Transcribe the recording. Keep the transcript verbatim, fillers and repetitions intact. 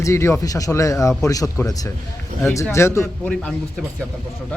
LGED office আসলে আহ, পরিশোধ করেছে। আহ, যে- যেহেতু আমি বুঝতে পারছি আপনার প্রশ্নটা।